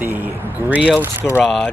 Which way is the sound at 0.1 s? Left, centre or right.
Right.